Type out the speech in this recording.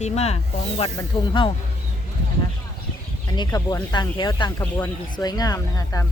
ที่มาของวัดบรรทุงเฮา นะคะ อันนี้ขบวนตั้งแถวตั้งขบวนที่สวยงามนะคะ ตาม